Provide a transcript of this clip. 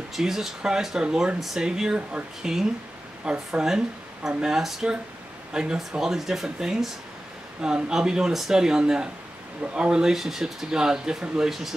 Jesus Christ, our Lord and Savior, our King, our friend, our Master. I can go through all these different things. I'll be doing a study on that. Our relationships to God, different relationships.